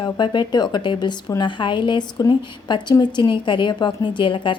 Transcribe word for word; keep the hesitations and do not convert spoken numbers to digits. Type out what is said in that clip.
Stove పై పెట్టి ఒక table spoon oil వేసుకుని పచ్చిమిర్చిని, కరివేపాకుని, జీలకర్ర.